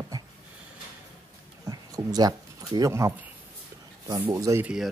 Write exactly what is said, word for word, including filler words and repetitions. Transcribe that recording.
Khung dẹp, khí động học, toàn bộ dây thì.